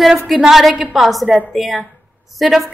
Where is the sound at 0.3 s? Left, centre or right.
Centre.